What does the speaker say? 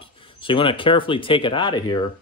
So you want to carefully take it out of here.